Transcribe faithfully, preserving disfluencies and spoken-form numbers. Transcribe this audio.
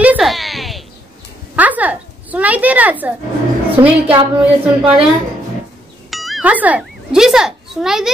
Sir. हाँ sir, सुनाई दे रहा है सर। सुनील, क्या आप मुझे सुन पा रहे हैं? हाँ सर, जी सर, सुनाई दे।